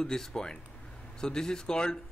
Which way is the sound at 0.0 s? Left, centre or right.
Centre.